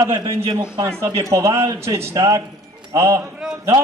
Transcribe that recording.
Będzie mógł pan sobie powalczyć, tak? O, no.